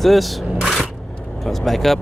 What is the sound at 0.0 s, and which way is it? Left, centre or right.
Speech, centre.